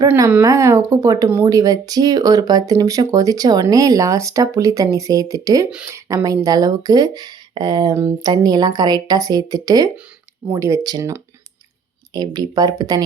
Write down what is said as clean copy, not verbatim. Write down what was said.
அப்புறம் நம்ம உப்பு போட்டு மூடி வச்சு ஒரு 10 நிமிஷம் கொதித்த உடனே லாஸ்ட்டாக புளி தண்ணி சேர்த்துட்டு நம்ம இந்த அளவுக்கு தண்ணியெல்லாம் கரெக்டாக சேர்த்துட்டு மூடி வச்சிடணும். எப்படி பருப்பு தண்ணி.